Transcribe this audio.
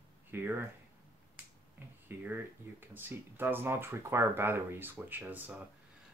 Here you can see it does not require batteries, which is